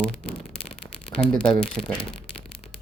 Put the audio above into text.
ಖಂಡಿತ ವೀಕ್ಷಕರೇ.